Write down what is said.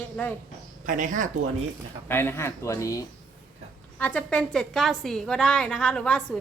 เลย ภายใน 5 ตัวนี้นะครับ ภายในห้าตัวนี้ อาจจะเป็น 794 ก็ได้นะคะ หรือว่า